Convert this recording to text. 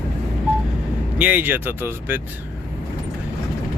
Nie idzie to zbyt.